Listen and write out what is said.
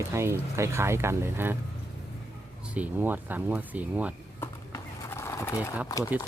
ให้คล้ายๆกันเลยนะฮะ4 งวด3 งวด4 งวด โอเคครับตัวที่